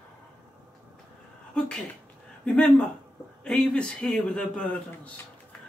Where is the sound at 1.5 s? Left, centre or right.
Centre.